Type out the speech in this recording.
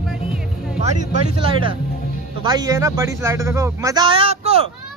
बड़ी बड़ी स्लाइड है। तो भाई ये ना बड़ी स्लाइड है, देखो मजा आया आपको?